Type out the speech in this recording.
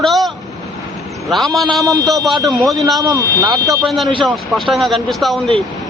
రామనామంతో పాటు మోదీ నామం నాటకపోయిందనే విషయం స్పష్టంగా కనిపిస్తూ ఉంది.